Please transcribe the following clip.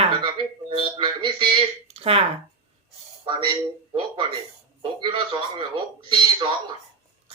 แล้วก็มีแปดแล้วมีสี่ ค่ะ บานี้หกบานี้หกอยู่ละสองเนี่ย642